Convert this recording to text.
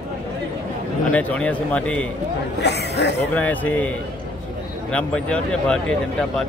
અને 84માંથી 79 ગ્રામ પંચાયત છે ભારતીય જનતા પાર્ટી.